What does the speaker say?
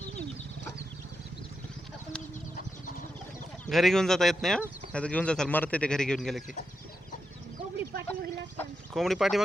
घरी घेऊन जाता येत नाही हा, आता घेऊन जाताल मरते ते घरी घेऊन गेले की. कोंबडी पाठीमागे लागते. कोंबडी पाठी.